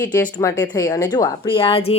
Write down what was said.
Test માટે થઈ. અને જો આપણી આ જે